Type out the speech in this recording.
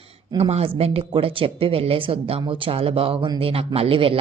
ఇంకా మా హస్బెండ్కి కూడా చెప్పి వెళ్ళేసి వద్దాము, చాలా బాగుంది, నాకు మళ్ళీ.